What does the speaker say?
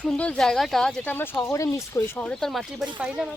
সুন্দর জায়গাটা যেটা আমরা শহরে মিস করি, শহরে তো আর মাটির বাড়ি পাই না।